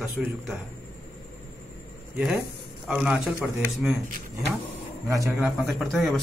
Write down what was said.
सूर्य उगता है। यह है अरुणाचल प्रदेश में। जी हाँ, मेरा चैनल का नाम पंकज पढ़ते हैं।